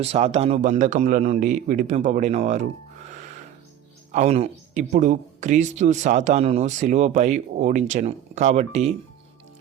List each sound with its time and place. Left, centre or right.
0.0 s a man's voice: right
3.1 s music: right
4.1 s a man's voice: right